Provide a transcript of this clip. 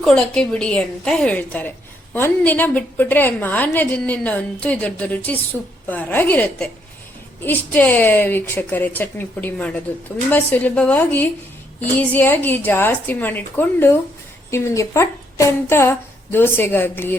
ಕೊಳಕ್ಕೆ ಬಿಡಿ ಅಂತ ಹೇಳ್ತಾರೆ. ಒಂದಿನ ಬಿಟ್ಬಿಟ್ರೆ ಮಾರನೇ ದಿನದಿಂದ ಅಂತೂ ಇದ್ರದ್ದು ರುಚಿ ಸೂಪರ್ ಆಗಿರುತ್ತೆ. ಇಷ್ಟೇ ವೀಕ್ಷಕರೇ, ಚಟ್ನಿ ಪುಡಿ ಮಾಡೋದು ತುಂಬ ಸುಲಭವಾಗಿ, ಈಸಿಯಾಗಿ ಜಾಸ್ತಿ ಮಾಡಿಟ್ಕೊಂಡು ನಿಮಗೆ ಪಟ್ ಅಂತ ದೋಸೆಗಾಗ್ಲಿ.